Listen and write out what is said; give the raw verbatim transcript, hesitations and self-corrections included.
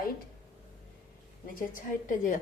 নিচের সাইডটা যে।